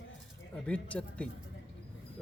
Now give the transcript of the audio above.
અભિચત્તિ.